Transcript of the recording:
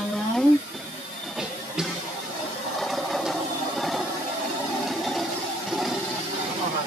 ហើយ។